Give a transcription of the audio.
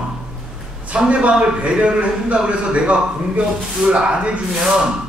상대방을 배려를 해준다 그래서 내가 공격을 안 해주면.